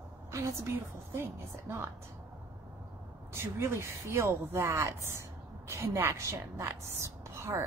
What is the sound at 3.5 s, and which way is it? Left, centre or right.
A woman's voice, right.